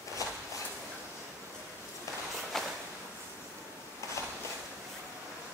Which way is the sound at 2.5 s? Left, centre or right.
Centre.